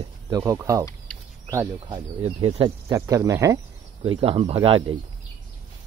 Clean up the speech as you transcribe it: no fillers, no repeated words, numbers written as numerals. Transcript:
देखो खाओ, खा लो खा लो, ये भेसज चक्कर में है तो इका हम भगा देई।